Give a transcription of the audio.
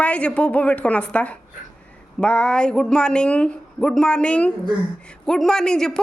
Bye చెప్పు, బొమ్మ పెట్టుకొని వస్తా. Bye, good morning, good morning, good morning చెప్పు.